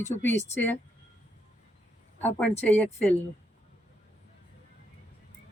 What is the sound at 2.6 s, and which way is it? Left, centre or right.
Speech, centre.